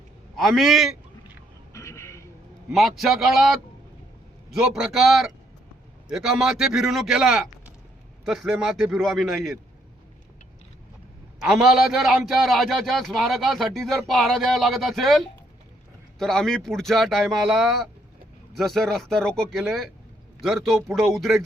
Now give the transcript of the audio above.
आम्ही मागच्या काळात जो प्रकार एका माते फिरून केला, तसले माते फिरू आम्ही नाही आहेत. आम्हाला जर आमच्या राजाच्या स्मारकासाठी जर पहारा द्यायला लागत असेल, तर आम्ही पुढच्या टायमाला जसं रस्ता रोको केले, जर तो पुढं उद्रेक.